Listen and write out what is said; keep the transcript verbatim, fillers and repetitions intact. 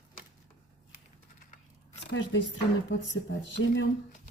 Z każdej strony podsypać ziemią.